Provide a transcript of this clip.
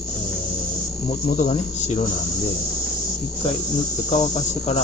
元がね、白なんで、一回塗って乾かしてから。